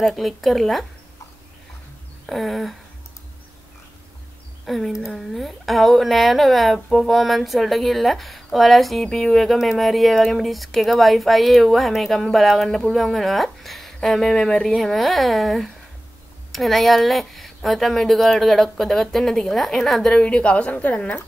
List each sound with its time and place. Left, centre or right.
0.0 s speech: centre
2.2 s speech: centre
4.6 s speech: centre
20.1 s speech: centre